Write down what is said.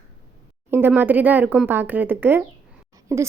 இந்த மாதிரி தான் இருக்கும் பார்க்குறதுக்கு. இது.